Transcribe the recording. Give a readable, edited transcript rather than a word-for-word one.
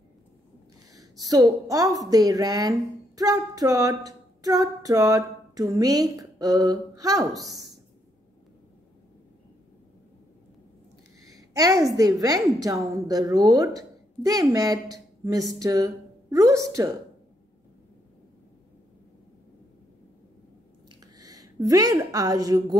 So off they ran, trot, trot, trot, trot, to make a house. As they went down the road, they met Mr. Rooster. Where are you